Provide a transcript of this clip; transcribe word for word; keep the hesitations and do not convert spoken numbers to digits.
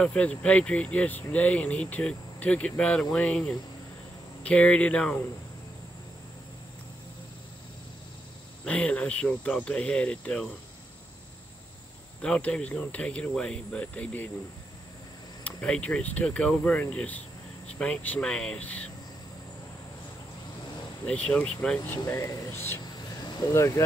As a Patriot yesterday, and he took took it by the wing and carried it on. Man, I sure thought they had it, though. Thought they was gonna take it away, but they didn't. Patriots took over and just spanked some ass. They sure spanked some ass. But look,